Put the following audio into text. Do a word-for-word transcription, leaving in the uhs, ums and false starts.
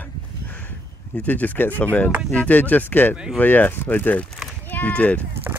You did just get some in. You did just get, well yes, I did. You did.